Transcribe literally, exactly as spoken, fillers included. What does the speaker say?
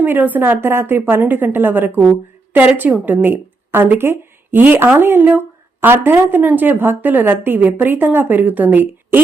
రోజున అర్ధరాత్రి పన్నెండు గంటల వరకు తెరచి ఉంటుంది. అందుకే ఈ ఆలయంలో అర్ధరాత్రి నుంచే భక్తుల రద్దీ విపరీతంగా పెరుగుతుంది. ఈ